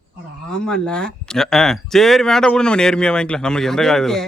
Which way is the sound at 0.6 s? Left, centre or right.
Centre.